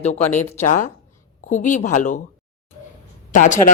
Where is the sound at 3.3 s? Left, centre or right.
Left.